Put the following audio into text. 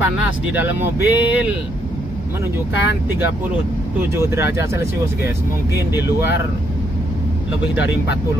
Panas di dalam mobil menunjukkan 37 derajat Celcius guys. Mungkin di luar lebih dari 40.